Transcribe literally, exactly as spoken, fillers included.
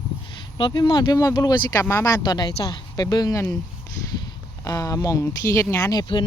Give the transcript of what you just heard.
รอพี่มอดพี่มอดบ่รู้ว่าสิกลับมาบ้านตอนไหนจ้ะไปเบิ่งกัน เอ่อหม่องที่เฮ็ดงานให้เพิ่น